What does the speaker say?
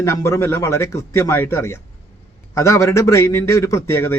നമ്പറും എല്ലാം വളരെ കൃത്യമായിട്ട് അറിയാം. അത് അവരുടെ ബ്രെയിനിന്റെ ഒരു പ്രത്യേകത.